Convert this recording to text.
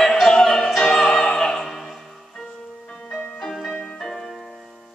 Volta.